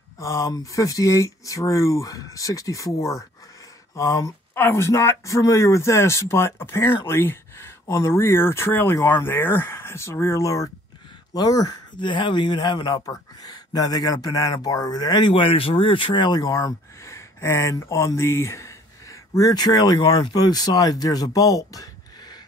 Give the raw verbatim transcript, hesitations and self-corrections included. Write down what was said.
Um, fifty-eight through sixty-four. Um, I was not familiar with this, but apparently on the rear trailing arm there, it's the rear lower, lower, they haven't even have an upper. No, they got a banana bar over there. Anyway, there's a rear trailing arm, and on the rear trailing arms, both sides, there's a bolt.